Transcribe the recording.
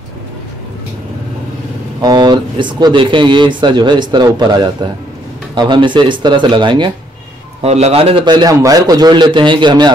और इसको देखें, ये हिस्सा जो है इस तरह ऊपर आ जाता है। अब हम इसे इस तरह से लगाएंगे और लगाने से पहले हम वायर को जोड़ लेते हैं कि हमें।